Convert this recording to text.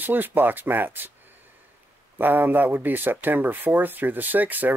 Sluice box mats. That would be September 4th through the 6th.